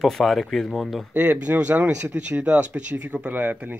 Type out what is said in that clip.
Può fare qui Edmondo? E bisogna usare un insetticida specifico per